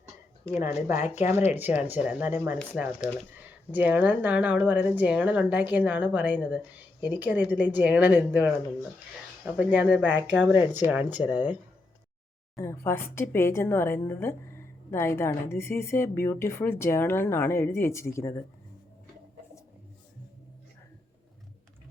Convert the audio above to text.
ഇങ്ങനെയാണ്. Back camera അടിച്ച് കാണിച്ചു തരാം, എന്നാലേ മനസ്സിലാകത്തുള്ളൂ. ജേണൽ എന്നാണ് അവൾ പറയുന്നത്, ജേണൽ ഉണ്ടാക്കിയെന്നാണ് പറയുന്നത്. എനിക്കറിയത്തില്ല ഈ ജേണൽ എന്ത് വേണമെന്നൊന്നും. അപ്പം ഞാൻ ബാക്ക് ക്യാമറ അടിച്ച് കാണിച്ചു തരാവേ. ഫസ്റ്റ് പേജ് എന്ന് പറയുന്നത് ഇതാണ്. This is a beautiful journal എന്നാണ് എഴുതി വെച്ചിരിക്കുന്നത്.